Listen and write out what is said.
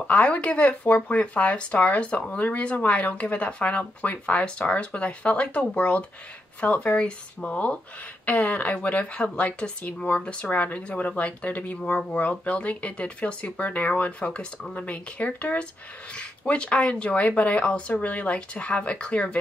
I would give it 4.5 stars. The only reason why I don't give it that final 0.5 stars was I felt like the world felt very small, and I would have liked to see more of the surroundings. I would have liked there to be more world building. It did feel super narrow and focused on the main characters, which I enjoy, but I also really like to have a clear